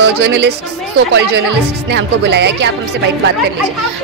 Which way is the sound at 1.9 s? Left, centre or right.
Right.